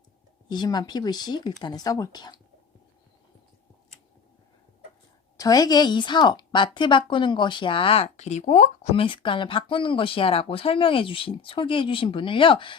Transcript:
20만 PV씩 일단은 써볼게요. 저에게 이 사업, 마트 바꾸는 것이야, 그리고 구매 습관을 바꾸는 것이야 라고 설명해 주신, 소개해 주신 분을요.